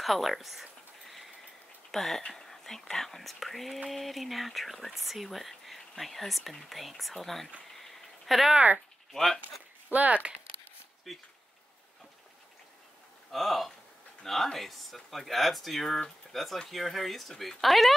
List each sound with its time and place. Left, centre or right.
0.0 s a sound: centre
1.9 s speech: centre
7.8 s a sound: centre
9.1 s speech: centre
9.9 s speech: right
11.1 s speech: centre
13.3 s speech: centre